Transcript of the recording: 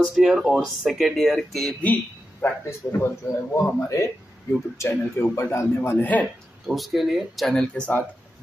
Year और second year के भी प्रैक्टिस पेपर जो है वो हमारे यूट्यूब चैनल के ऊपर डालने वाले हैं, तो उसके लिए चैनल के साथ।